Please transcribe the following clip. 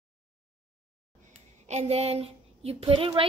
And then you put it right